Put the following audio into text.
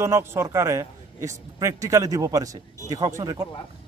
চৰকাৰে প্ৰেক্টিকেলি দিব পাৰিছে? দেখুৱাওকচোন ৰেকৰ্ড।